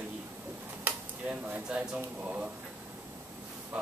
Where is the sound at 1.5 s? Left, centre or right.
Centre.